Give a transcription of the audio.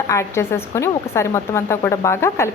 Add చేసేసుకుని ఒకసారి మొత్తం అంతా కూడా బాగా కలిపి.